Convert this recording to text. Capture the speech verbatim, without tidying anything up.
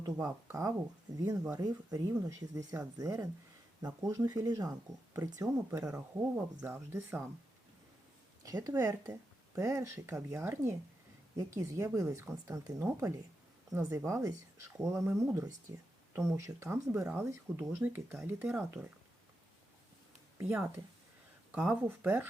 Готував каву, він варив рівно шістдесят зерен на кожну філіжанку, при цьому перераховував завжди сам. Четверте. Перші кав'ярні, які з'явились в Константинополі, називались школами мудрості, тому що там збирались художники та літератори. П'яте. Каву вперше